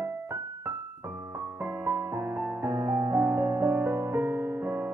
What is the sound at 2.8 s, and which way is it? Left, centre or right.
Music, right.